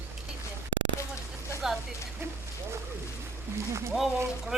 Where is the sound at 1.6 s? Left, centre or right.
Centre.